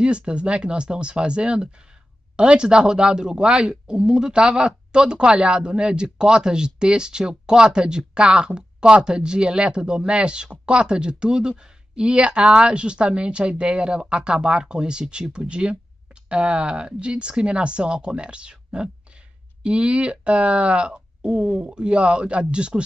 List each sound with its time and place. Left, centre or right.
0.0 s speech: right